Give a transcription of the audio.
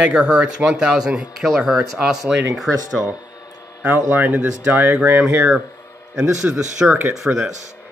Megahertz, 1000 kilohertz oscillating crystal outlined in this diagram here. And this is the circuit for this.